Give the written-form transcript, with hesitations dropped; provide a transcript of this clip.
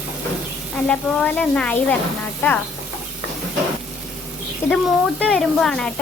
നല്ലപോലെ ഒന്നായി വരണം കേട്ടോ. ഇത് മൂത്ത് വരുമ്പോൾ ആണ് കേട്ടോ.